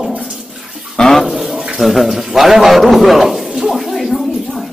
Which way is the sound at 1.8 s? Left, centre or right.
Centre.